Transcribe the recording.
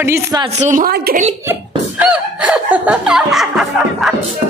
अपनी सासू माँ के लिए।